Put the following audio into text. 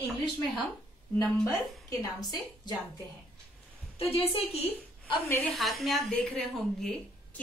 English में हम number के नाम से जानते हैं। तो जैसे कि अब मेरे हाथ में आप देख रहे होंगे।